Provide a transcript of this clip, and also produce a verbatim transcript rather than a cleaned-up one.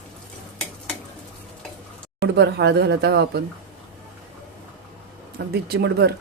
चिमूटभर हळद घालत आहोत आपण, अगदी चिमूटभर.